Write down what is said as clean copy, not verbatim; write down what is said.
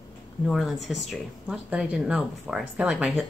New Orleans history. A lot that I didn't know before. It's kind of like my